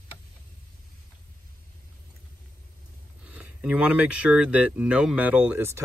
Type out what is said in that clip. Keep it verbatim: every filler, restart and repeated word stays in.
And you wanna make sure that no metal is touching.